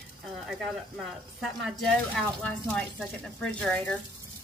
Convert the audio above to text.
I set my dough out last night, stuck it in the refrigerator.